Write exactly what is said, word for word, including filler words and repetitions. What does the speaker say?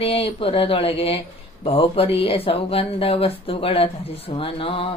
ಪುರದೊಳಗೆ ಬಹುಪರಿಯ ಸೌಗಂಧ ವಸ್ತುಗಳ ಧರಿಸುವನು.